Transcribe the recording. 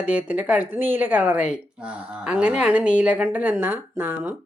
അദ്ദേഹത്തിന്റെ കഴുത്ത് നീല കളറായി. അങ്ങനെയാണ് നീലകണ്ഠൻ എന്ന നാമം.